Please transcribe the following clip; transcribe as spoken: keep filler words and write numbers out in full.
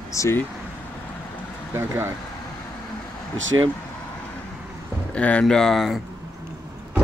See? That guy. You see him? And, uh...